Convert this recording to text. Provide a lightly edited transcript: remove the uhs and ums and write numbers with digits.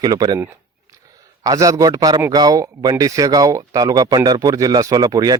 किलोपर्यंत. Azad goat farm, गाव बंडी शेगाव, तालुका पंढरपूर, जिल्हा सोलापूर या.